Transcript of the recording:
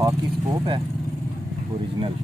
Hockey scope है original.